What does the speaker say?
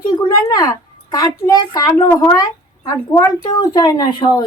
এগুলো না কাটলে কালো হয় আর গলতেও চায় না সহজ।